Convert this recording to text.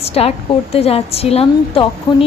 Start করতে যাচ্ছিলাম তখনই।